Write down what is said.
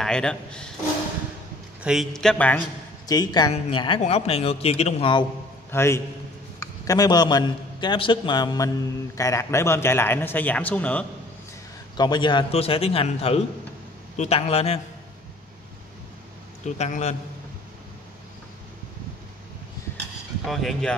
Lại đó. Thì các bạn chỉ cần nhả con ốc này ngược chiều kim đồng hồ thì cái máy bơm mình, cái áp suất mà mình cài đặt để bơm chạy lại nó sẽ giảm xuống nữa. Còn bây giờ tôi sẽ tiến hành thử, tôi tăng lên ha, tôi tăng lên. Coi hiện giờ.